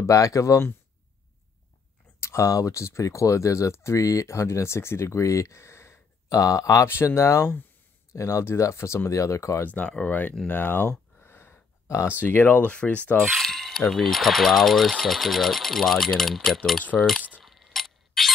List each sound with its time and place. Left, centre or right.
0.0 s speech: left
2.1 s speech: left
6.9 s speech: left
9.6 s speech: left
11.2 s a sound: left
12.2 s speech: left
13.2 s speech: centre
17.4 s a sound: centre